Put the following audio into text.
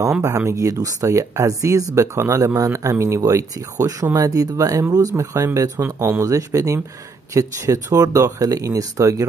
به همگی دوستای عزیز، به کانال من امینی وایتی خوش اومدید و امروز می‌خوایم بهتون آموزش بدیم که چطور داخل اینستاگرام.